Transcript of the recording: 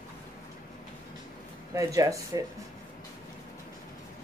Adjust it.